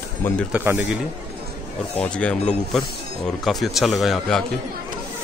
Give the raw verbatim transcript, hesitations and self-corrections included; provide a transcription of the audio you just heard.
मंदिर तक आने के लिए, और पहुंच गए हम लोग ऊपर। और काफ़ी अच्छा लगा यहाँ पे आके।